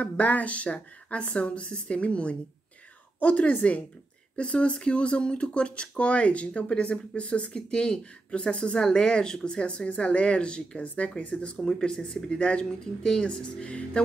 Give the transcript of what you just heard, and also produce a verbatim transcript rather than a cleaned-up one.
Baixa ação do sistema imune. Outro exemplo, pessoas que usam muito corticoide, então, por exemplo, pessoas que têm processos alérgicos, reações alérgicas, né, conhecidas como hipersensibilidade muito intensas. Então,